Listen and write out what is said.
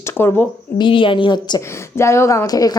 করব, বিরিয়ানি হচ্ছে। যাই হোক, আমাকে।